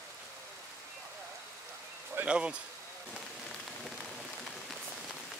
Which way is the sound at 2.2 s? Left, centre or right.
Centre.